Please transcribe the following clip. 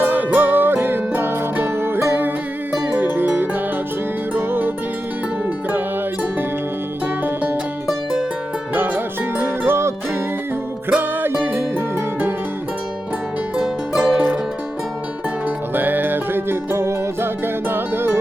Горі на могилі, на широкій Україні, на широкій Україні. Лежить козак над.